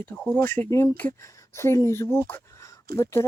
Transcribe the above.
Хороші знімки, сильний звук, батарея.